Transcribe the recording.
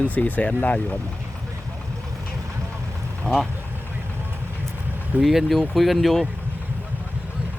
400,000ได้อยู่ครับ อ๋อ คุยกันอยู่คุยกันอยู่